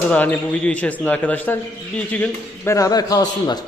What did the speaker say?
Da hani bu video içerisinde arkadaşlar bir iki gün beraber kalsınlar.